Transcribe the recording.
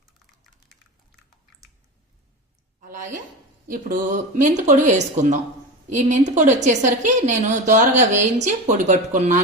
అలాగే ఇప్పుడు మెంతి పొడి వేసుకుందాం. ఈ మెంతి పొడి వచ్చేసరికి నేను దోరగా వేయించి పొడి పట్టుకున్నాను.